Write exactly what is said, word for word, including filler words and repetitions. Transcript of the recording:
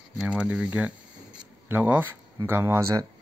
And what do we get? Log of gamma z.